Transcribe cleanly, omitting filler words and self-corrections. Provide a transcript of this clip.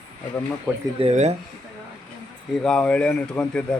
ಅದನ್ನು ಕೊಟ್ಟಿದ್ದೇವೆ. ಈಗ ಆ ಎಳೆಯನ್ನು ಇಟ್ಕೊತಿದ್ದಾರೆ.